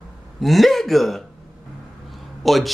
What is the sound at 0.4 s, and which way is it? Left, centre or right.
Speech, centre.